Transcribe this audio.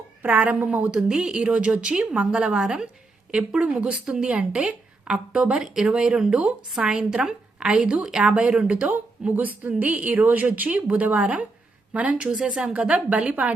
ప్రారంభమవుతుంది. ఈరోజు వచ్చి మంగళవారం. ఎప్పుడు ముగుస్తుంది అంటే అక్టోబర్ 22 సాయంత్రం 5:52తో ముగుస్తుంది. ఈ రోజు వచ్చి బుధవారం. మనం చూసేసాం కదా బలిపాడ్యమి.